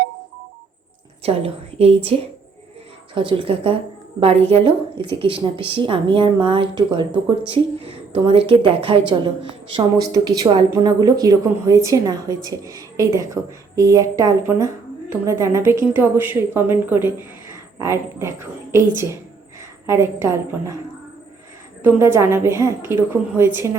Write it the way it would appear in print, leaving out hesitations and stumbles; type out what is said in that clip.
চলো, এই যে সজল কাকা বাড়ি গেল, এই যে কৃষ্ণা পিসি, আমি আর মা একটু গল্প করছি। তোমাদেরকে দেখায় চলো সমস্ত কিছু আলপনাগুলো কীরকম হয়েছে না হয়েছে। এই দেখো, এই একটা আলপনা, তোমরা জানাবে কিন্তু অবশ্যই কমেন্ট করে। আর দেখো এই যে আর একটা আলপনা, তোমরা জানাবে হ্যাঁ কীরকম হয়েছে না।